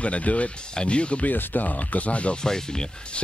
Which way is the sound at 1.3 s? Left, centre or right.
Left.